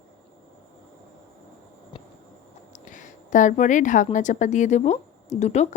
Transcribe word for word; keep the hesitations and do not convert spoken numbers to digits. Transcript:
তারপরে ঢাকনা চাপা দিয়ে দেব দুটো।